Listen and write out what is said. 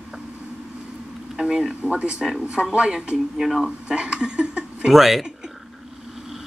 I mean, what is the from Lion King? You know, the Right.